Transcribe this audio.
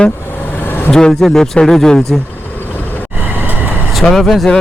জ্বলছে, লেফট সাইডেও জ্বলছে। চলো ফ্রেন্ডস, এবার।